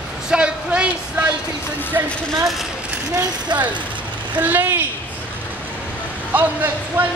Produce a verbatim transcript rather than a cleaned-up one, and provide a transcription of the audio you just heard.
So please, ladies and gentlemen, listen, please. On the